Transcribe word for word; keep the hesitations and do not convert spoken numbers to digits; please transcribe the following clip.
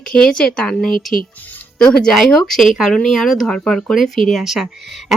খেয়েছে তার নেই ঠিক। তো যাই হোক, সেই কারণেই আরও ধরপড় করে ফিরে আসা।